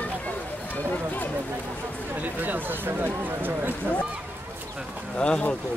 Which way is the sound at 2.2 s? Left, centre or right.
Right.